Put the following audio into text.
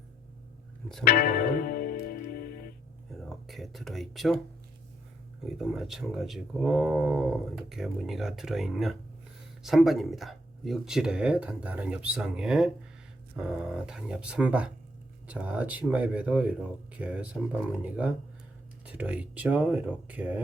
3번 이렇게 들어있죠. 여기도 마찬가지고 이렇게 무늬가 들어있는 3번입니다. 역질의 단단한 엽상에 단엽 3번. 자, 치마입에도 이렇게 3번 무늬가 들어있죠. 이렇게.